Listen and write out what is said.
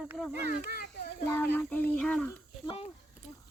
લાવવા માટે રિહાણા.